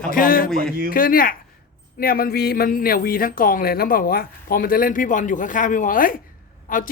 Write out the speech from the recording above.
ทั้งกองเนี่ยวี คือเนี่ยมันวีมันเนี่ยวีทั้งกองเลยแล้วบอกว่า พอมันจะเล่นพี่บอลอยู่ข้างๆพี่บอลเอ้ยเอา